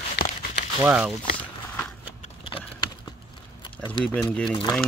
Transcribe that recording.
Clouds, as we've been getting rain.